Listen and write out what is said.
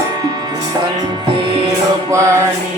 திருப்பணி.